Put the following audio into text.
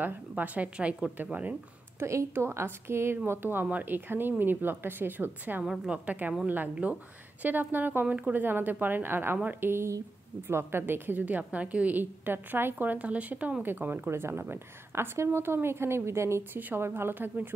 বাসায় ট্রাই করতে পারেন। তো এই তো আজকের মতো আমার এখানেই মিনি ব্লগটা শেষ হচ্ছে। আমার ব্লগটা কেমন লাগলো সেটা আপনারা কমেন্ট করে জানাতে পারেন। আর আমার এই ব্লগটা দেখে যদি আপনারা কেউ এইটা ট্রাই করেন তাহলে সেটাও আমাকে কমেন্ট করে জানাবেন। আজকের মতো আমি এখানেই বিদায় নিচ্ছি। সবাই ভালো থাকবেন।